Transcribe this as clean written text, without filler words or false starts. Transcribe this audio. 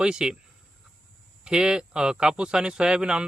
पैसे हे कापूस आणि सोयाबीन.